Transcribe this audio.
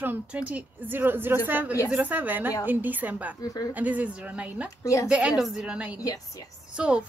From 2007 Yes. 07 in December, and this is 09. Yes. The end of 09. Yes. So.